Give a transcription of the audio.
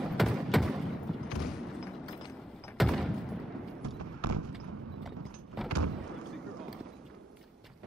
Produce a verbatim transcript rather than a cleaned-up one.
Seeker armed.